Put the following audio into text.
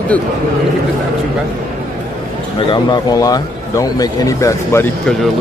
Do. Let me keep this down with you, bro. Nigga, I'm not gonna lie. Don't make any bets, buddy, because you're